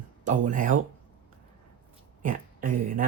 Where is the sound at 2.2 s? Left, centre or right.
Right.